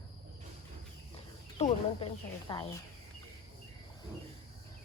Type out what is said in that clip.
ตูดมันเป็นใสๆ